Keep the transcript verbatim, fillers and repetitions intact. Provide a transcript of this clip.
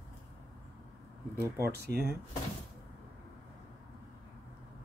दो पॉट्स ये हैं।